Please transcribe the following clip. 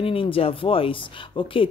In their voice, okay.